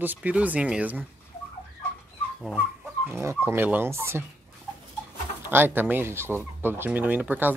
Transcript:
Dos piruzinhos mesmo. Ó, é a comelância. Ai, também, gente, tô diminuindo por causa